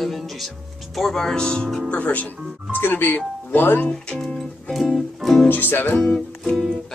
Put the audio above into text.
G7. 4 bars per person. It's going to be 1, G7,